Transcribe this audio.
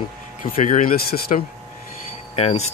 Configuring this system and